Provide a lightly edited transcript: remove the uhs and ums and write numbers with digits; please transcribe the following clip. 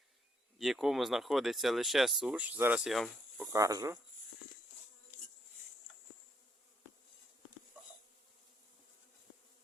В якому знаходиться лише суш. Зараз я вам покажу.